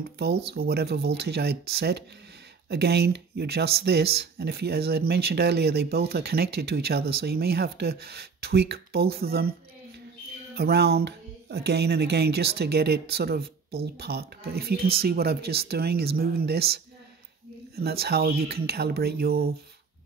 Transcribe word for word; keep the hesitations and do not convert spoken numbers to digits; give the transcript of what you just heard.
Volts or whatever voltage I had said. Again, you adjust this, and if you, as I mentioned earlier, they both are connected to each other, so you may have to tweak both of them around again and again just to get it sort of ballparked. But if you can see what I'm just doing is moving this, and that's how you can calibrate your